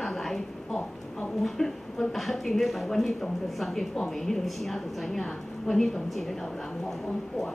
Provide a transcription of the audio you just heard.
来吼，啊，阮逐顶礼拜，阮彼栋就三更半暝，彼个声就知影，阮彼栋一个老人吼，讲挂。